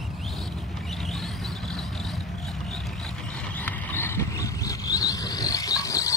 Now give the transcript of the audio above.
(no speech)